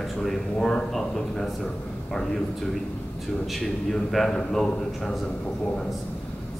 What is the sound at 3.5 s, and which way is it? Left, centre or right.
A man's voice, centre.